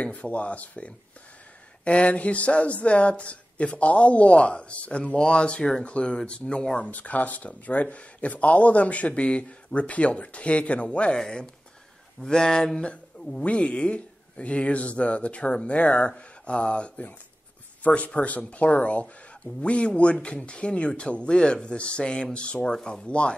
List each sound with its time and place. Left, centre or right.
0.0 s speech: left
6.9 s speech: left
11.1 s speech: centre